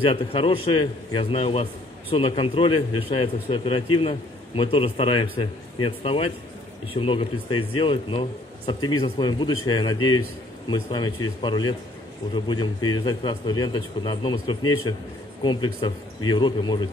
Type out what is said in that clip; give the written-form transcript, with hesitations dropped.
Взяты хорошие, я знаю, у вас все на контроле, решается все оперативно. Мы тоже стараемся не отставать, еще много предстоит сделать, но с оптимизмом смотрим в будущее. Я надеюсь, мы с вами через пару лет уже будем перерезать красную ленточку на одном из крупнейших комплексов в Европе, может быть.